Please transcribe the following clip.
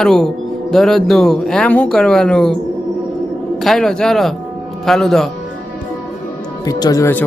દરરોજનું એમ શું કરવાનું? ખાઈ લો, ચાલો ફાલુદો. પિક્ચર જોવે છે.